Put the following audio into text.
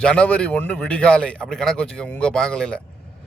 ஜனவரி 1 விடிகாலை அப்படி கணக்கு வச்சுக்கோங்க உங்கள் பாங்கலையில்.